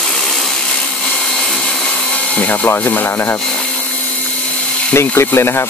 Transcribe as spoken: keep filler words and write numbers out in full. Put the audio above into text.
นี่ครับลอยขึ้นมาแล้วนะครับ นิ่งกริบเลยนะครับ